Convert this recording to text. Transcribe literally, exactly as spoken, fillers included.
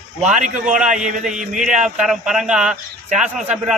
వారికి కూడా ఈ విధ ఈ మీడియా తరం పరంగా శాసనసభ్యురాలు.